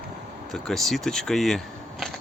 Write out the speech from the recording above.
Така сіточка є.